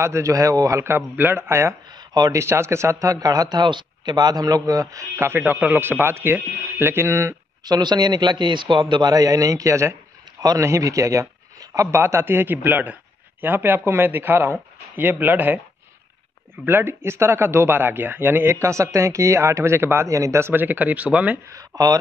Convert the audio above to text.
जो है वो हल्का ब्लड आया और डिस्चार्ज के साथ था, गाढ़ा था। उसके बाद हम लोग काफ़ी डॉक्टर लोग से बात किए, लेकिन सोल्यूशन ये निकला कि इसको अब दोबारा EI नहीं किया जाए और नहीं भी किया गया। अब बात आती है कि ब्लड, यहाँ पे आपको मैं दिखा रहा हूँ, ये ब्लड है। ब्लड इस तरह का दो बार आ गया, यानी एक कह सकते हैं कि 8 बजे के बाद, यानी 10 बजे के करीब सुबह में, और।